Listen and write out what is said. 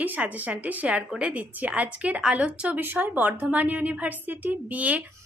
সাজেশানটি share করে দিচ্ছি। আজকের আলোচ্য বিষয় বর্ধমান ইউনিভার্সিটি বিএ।